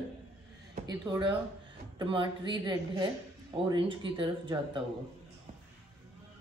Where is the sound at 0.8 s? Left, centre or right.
Centre.